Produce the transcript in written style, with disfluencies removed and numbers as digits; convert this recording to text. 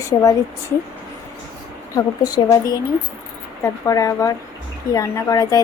সেবা দিচ্ছি, ঠাকুরকে সেবা দিয়ে নিই, তারপরে আবার কি রান্না করা যায়।